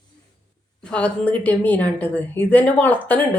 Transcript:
ഭാഗത്തുനിന്ന് കിട്ടിയ മീനാണിട്ടത്. ഇത് തന്നെ വളർത്തണുണ്ട്.